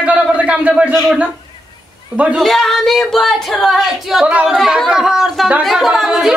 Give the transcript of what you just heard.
करे पड़तै काम से बैठ जो उठना बैठ जो। ले हमी बैठ रहे छियो तोरा हरदम। देखो बाबूजी।